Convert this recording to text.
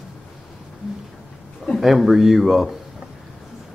Amber, you